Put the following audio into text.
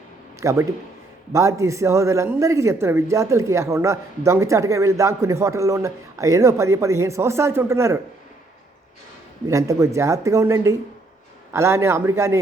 కాబట్టి భారతీయ సహోదరులందరికీ చెప్తున్న విద్యార్థులకి, అక్కడ ఉన్న దొంగచాటుగా వెళ్ళి దాక్కుని హోటల్లో ఉన్న ఎన్నో 10-15 సంవత్సరాల నుంచి ఉంటున్నారు, మీరంతా కొంచెం జాగ్రత్తగా ఉండండి. అలానే అమెరికాని.